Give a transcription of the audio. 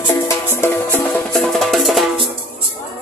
(no speech)